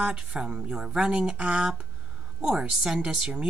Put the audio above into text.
From your running app, or send us your music.